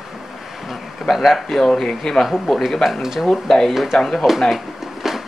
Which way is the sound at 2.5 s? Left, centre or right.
Centre.